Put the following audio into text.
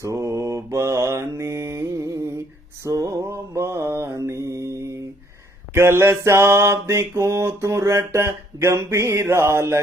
శోభాని శోభాని. కలశాబ్ది కూతురట గంభీరాల.